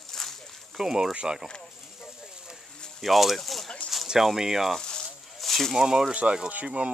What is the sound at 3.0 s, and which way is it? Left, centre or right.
Speech, centre.